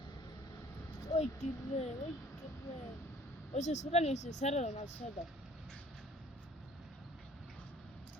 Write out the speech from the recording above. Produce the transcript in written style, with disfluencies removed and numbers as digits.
ওই কিরে, ওই কিরে, ওই যে ছুটানি হয়েছে, ছেড়ে দাও মাছ, ছেড়ে দাও।